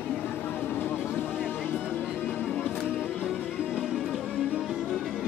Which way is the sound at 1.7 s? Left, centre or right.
Left.